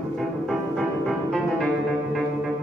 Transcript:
(no speech)